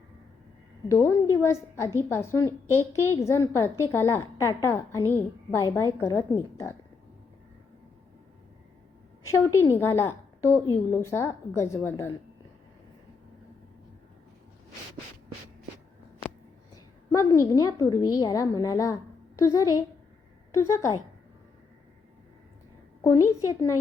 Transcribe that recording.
2 दिवस आधीपासून एक एक जण प्रत्येकाला टाटा आणि बाय बाय करत निघतात. शेवटी निघाला तो इवलूसा गजवदन. मग निघण्यापूर्वी याला म्हणाला, तुझं रे, तुझं काय? कोणीच येत नाही.